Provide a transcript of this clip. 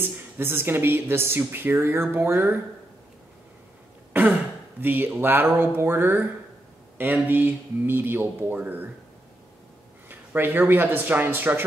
This is going to be the superior border, the lateral border, and the medial border. Right here we have this giant structure.